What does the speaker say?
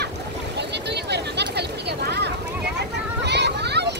தூக்கிட்டு போயிருங்க, சளி பிடிக்காதா?